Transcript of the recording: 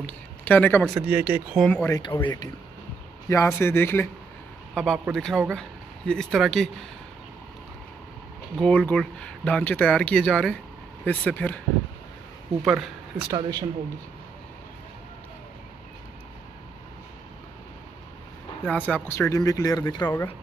कहने का मकसद ये है कि एक होम और एक अवे टीम। यहाँ से देख ले, अब आपको दिख रहा होगा ये इस तरह की गोल गोल ढांचे तैयार किए जा रहे हैं, इससे फिर ऊपर इंस्टॉलेशन होगी। यहाँ से आपको स्टेडियम भी क्लियर दिख रहा होगा।